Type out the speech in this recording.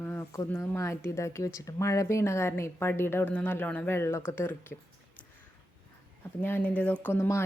ഒക്കെ ഒന്ന് മാറ്റി ഇതാക്കി വെച്ചിട്ട്, മഴ പെയ്യണ കാരണം ഈ പടിയുടെ അവിടെ നിന്ന് നല്ലോണം വെള്ളമൊക്കെ തെറിക്കും. അപ്പം ഞാനെന്റെ ഇതൊക്കെ ഒന്ന് മാറ്റി.